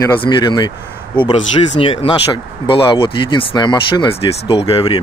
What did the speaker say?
Размеренный образ жизни. Наша была вот единственная машина здесь долгое время.